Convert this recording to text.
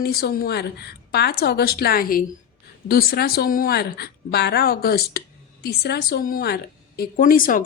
सोमवार 5 ऑगस्टला आहे. दुसरा सोमवार 12 ऑगस्ट, तिसरा सोमवार 19 ऑगस्ट.